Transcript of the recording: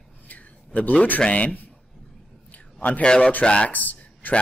The blue train on parallel tracks.